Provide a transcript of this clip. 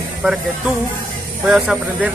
Para que tú puedas aprender.